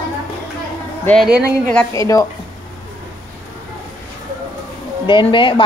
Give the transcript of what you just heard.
De, diin ang ginkagat ka ido? Diin, be?